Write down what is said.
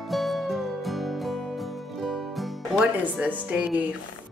What is this, day